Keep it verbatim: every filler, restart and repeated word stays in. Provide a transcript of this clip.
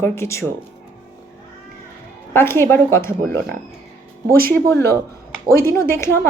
কিছু। পাখি এবারও কথা বলল না। বশির বলল, ওই দিনও দেখলাম।